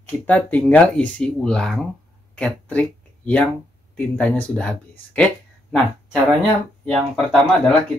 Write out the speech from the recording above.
Kita tinggal isi ulang cartridge yang tintanya sudah habis. Oke. Nah, caranya yang pertama adalah